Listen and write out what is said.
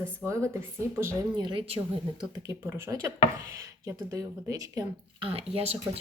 Засвоювати всі поживні речовини. Тут такий порошочок, я додаю водички. А я ще хочу.